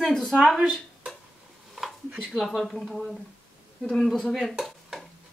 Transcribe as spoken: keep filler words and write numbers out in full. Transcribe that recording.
Nem tu sabes. Tens que ir lá fora perguntar ao Helder. Eu também não vou saber.